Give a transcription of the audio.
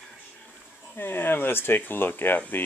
And let's take a look at the